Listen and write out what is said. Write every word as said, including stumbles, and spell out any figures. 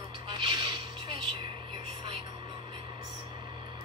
Treasure your final moments.